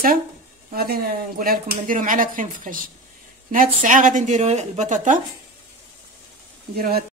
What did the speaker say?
غادي نقولها لكم نديرو مع la crème fraîche. هاد الساعة غادي نديرو البطاطا، نديرو هاد.